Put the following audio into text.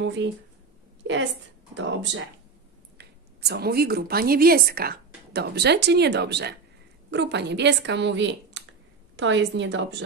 Mówi, jest dobrze. Co mówi grupa niebieska? Dobrze czy niedobrze? Grupa niebieska mówi, to jest niedobrze.